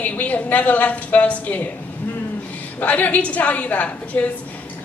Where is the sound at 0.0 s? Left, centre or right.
Left.